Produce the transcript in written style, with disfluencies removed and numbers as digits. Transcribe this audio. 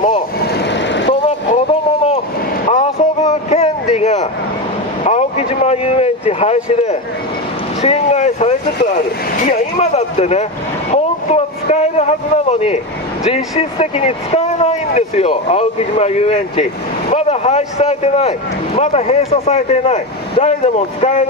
も、その子どもの遊ぶ権利が青木島遊園地廃止で侵害されつつある。いや、今だってね、本当は使えるはずなのに実質的に使えないんですよ。青木島遊園地まだ廃止されてない、まだ閉鎖されていない、誰でも使える。